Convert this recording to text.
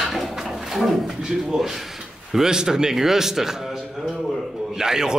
Oeh, die zit los. Rustig, Nick, rustig. Ja, hij zit heel erg los. Nee joh,